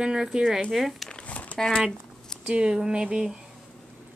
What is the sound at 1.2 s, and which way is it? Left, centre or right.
Crumpling, left.